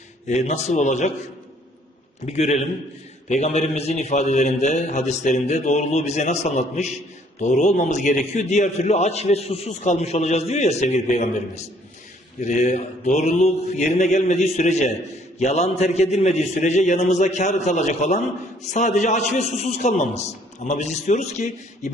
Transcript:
Nasıl olacak? Bir görelim. Peygamberimizin ifadelerinde, hadislerinde doğruluğu bize nasıl anlatmış? Doğru olmamız gerekiyor. Diğer türlü aç ve susuz kalmış olacağız diyor ya sevgili Peygamberimiz. Doğruluk yerine gelmediği sürece, yalan terk edilmediği sürece yanımıza kar kalacak olan sadece aç ve susuz kalmamız. Ama biz istiyoruz ki